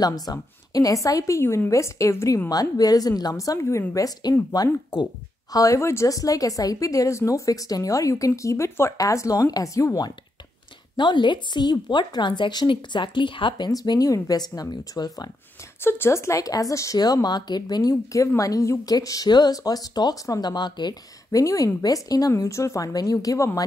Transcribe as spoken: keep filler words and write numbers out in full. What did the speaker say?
Lump sum. In S I P, you invest every month, whereas in lump sum, you invest in one go. However, just like S I P, there is no fixed tenure. You can keep it for as long as you want it. Now let's see what transaction exactly happens when you invest in a mutual fund. So just like as a share market, when you give money, you get shares or stocks from the market. When you invest in a mutual fund, when you give a money,